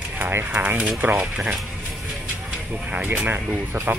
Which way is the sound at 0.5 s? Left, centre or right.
Right.